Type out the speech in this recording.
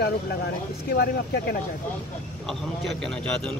आरोप लगा रहे हैं, इसके बारे में आप क्या कहना चाहते हैं? अब हम क्या कहना चाहते हैं?